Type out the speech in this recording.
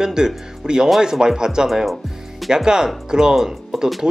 장면들 우리 영화에서 많이 봤잖아요. 약간 그런 어떤.